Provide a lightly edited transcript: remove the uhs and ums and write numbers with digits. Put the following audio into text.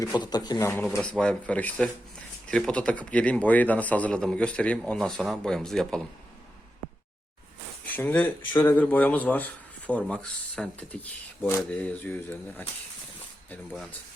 Tripoda takayım ben bunu. Burası bayağı bir karıştı. Tripoda takıp geleyim. Boyayı da nasıl hazırladığımı göstereyim. Ondan sonra boyamızı yapalım. Şimdi şöyle bir boyamız var. Formax sentetik boya diye yazıyor üzerinde. Ay, elim boyandı.